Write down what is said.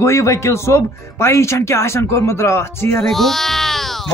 گوٚو یہِ ؤکیٖل صٲب، پَیی چھَنہٕ کیٛاہ آسٮ۪ن کوٚرمُت راتھ، ژیر ہے گوٚو۔